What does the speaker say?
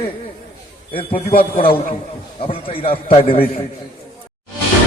এর প্রতিবাদ করা উচিত। আমরা তাই রাস্তায় নেমেছি।